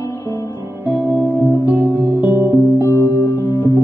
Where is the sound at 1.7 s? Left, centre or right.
Right.